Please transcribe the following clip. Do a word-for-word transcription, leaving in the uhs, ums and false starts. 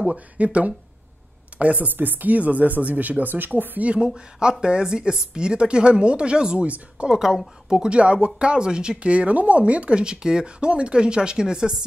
Então, essas pesquisas, essas investigações confirmam a tese espírita que remonta a Jesus. Colocar um pouco de água, caso a gente queira, no momento que a gente queira, no momento que a gente acha que necessita.